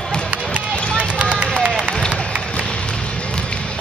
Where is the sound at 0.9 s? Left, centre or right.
Right.